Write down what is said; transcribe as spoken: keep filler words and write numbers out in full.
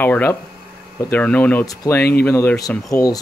Powered up, but there are no notes playing, even though there's some holes.